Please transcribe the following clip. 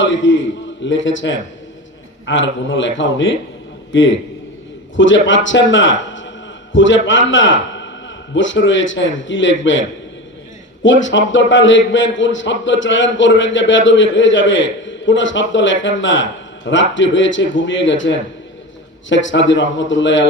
লিখেছেন, আর কোন লেখা উনি কি খুঁজে পাচ্ছেন না, খুঁজে পান না, বসে রয়েছেন, কি লিখবেন, কোন শব্দটা লিখবেন, কোন শব্দ চয়ন করবেন যে বেয়াদবি হয়ে যাবে, কোন শব্দ লেখেন না। রাত্রি হয়েছে, ঘুমিয়ে গেছেন। শেখ সাদি রহমতুল্লাহ।